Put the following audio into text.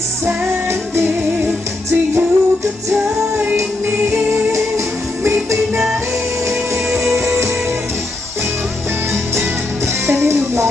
แสนดี จะอยู่กับเธออย่างนี้ ไม่ไปไหน เต้นให้ลืมร้อง